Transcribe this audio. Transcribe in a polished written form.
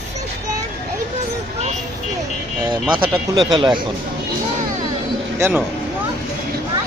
এইভাবে বসছে। হ্যাঁ, মাথাটা খুলে ফেলো এখন। কেন?